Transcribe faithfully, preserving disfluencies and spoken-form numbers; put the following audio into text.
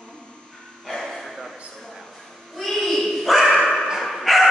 Her dog is so loud. We.